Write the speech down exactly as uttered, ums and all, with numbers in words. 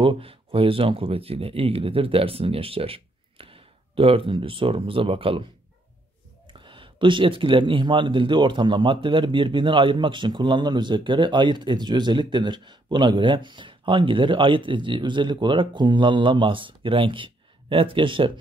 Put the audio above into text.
Bu kohezyon kuvvetiyle ilgilidir dersin gençler. Dördüncü sorumuza bakalım. Dış etkilerin ihmal edildiği ortamda maddeleri birbirinden ayırmak için kullanılan özelliklere ayırt edici özellik denir. Buna göre hangileri ayırt edici özellik olarak kullanılamaz? Renk. Evet gençler.